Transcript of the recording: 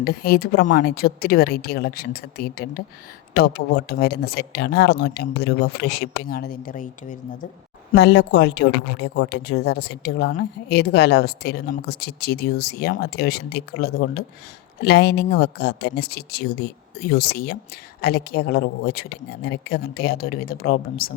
ഇത് പ്രമാണിച്ച് ഒത്തിരി വെറൈറ്റി കളക്ഷൻസ് എത്തിയിട്ടുണ്ട്. ടോപ്പ് ബോട്ടം വരുന്ന സെറ്റാണ്. 650 രൂപ ഫ്രീ ഷിപ്പിംഗ് ആണ് ഇതിന്റെ റേറ്റ് വരുന്നത്. നല്ല ക്വാളിറ്റിയോട് കൂടിയ കോട്ടൺ ചുരിദാർ സെറ്റുകളാണ്. ഏത് കാലാവസ്ഥയിലും നമുക്ക് സ്റ്റിച്ച് ചെയ്ത് യൂസ് ചെയ്യാം. അത്യാവശ്യം തിക്കുള്ളത് കൊണ്ട് ലൈനിങ് വെക്കാതെ തന്നെ സ്റ്റിച്ച് ചെയ്ത് യൂസ് ചെയ്യാം. അലക്കിയ കളർ പോവുക, ചുരുങ്ങുക, നിരക്ക് അങ്ങനത്തെ യാതൊരുവിധ പ്രോബ്ലംസും.